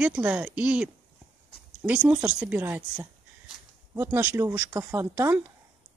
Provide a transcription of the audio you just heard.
Светлая, и весь мусор собирается. Вот наш Левушка фонтан.